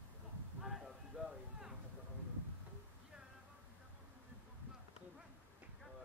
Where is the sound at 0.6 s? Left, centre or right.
Centre.